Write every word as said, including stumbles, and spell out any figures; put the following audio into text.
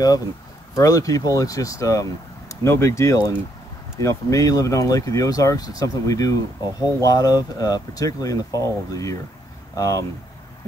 Of, and for other people, it's just um, no big deal. And you know, for me, living on Lake of the Ozarks, it's something we do a whole lot of, uh, particularly in the fall of the year. Um,